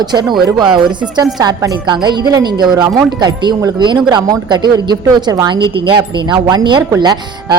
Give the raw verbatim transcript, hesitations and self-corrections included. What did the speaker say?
வவுச்சர்னு ஒரு ஒரு system start பண்ணியிருக்காங்க. இதில் நீங்கள் ஒரு அமௌண்ட் கட்டி, உங்களுக்கு வேணுங்கிற அமௌண்ட் கட்டி ஒரு கிஃப்ட் வவுச்சர் வாங்கிட்டீங்க அப்படின்னா ஒன் இயர்க்குள்ள.